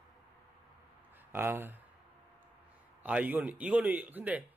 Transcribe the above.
이거는, 근데.